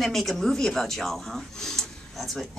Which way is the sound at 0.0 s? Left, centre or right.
Centre.